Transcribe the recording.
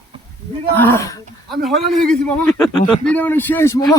আমি হয়রান হয়ে গেছি মামা, ভিডিও শেষ মামা।